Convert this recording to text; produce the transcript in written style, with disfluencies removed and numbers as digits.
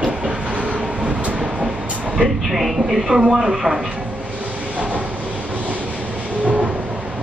This train is from Waterfront.